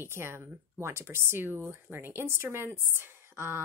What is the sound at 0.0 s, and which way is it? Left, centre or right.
Speech, right.